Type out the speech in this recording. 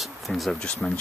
things I've just mentioned.